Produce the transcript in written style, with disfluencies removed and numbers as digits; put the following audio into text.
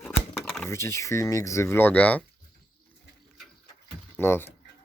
Wrzucić filmik z vloga. No.